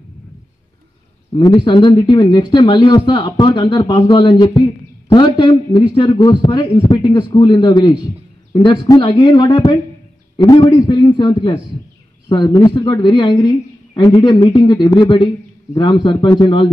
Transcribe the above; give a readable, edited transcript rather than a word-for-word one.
Minister అందరిని తిట్టి, మేము next time మళ్ళీ వస్తా, అప్పటివరకు అందరు pass కావాలని చెప్పి third time minister goes for inspecting the school in the village. In that school again what happened? Everybody is failing in seventh class. So minister got very angry and did a meeting with everybody, Gram Sarpanch and all.